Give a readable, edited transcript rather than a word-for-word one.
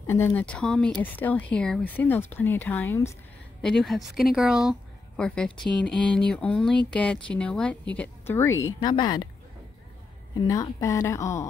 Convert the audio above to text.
And then the Tommy is still here. We've seen those plenty of times. They do have Skinnygirl for 15, and you only get, you know what? You get 3. Not bad. Not bad at all.